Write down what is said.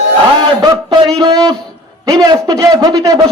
আর doctor Yunus তিনি আজকে যে গতিতে বসে।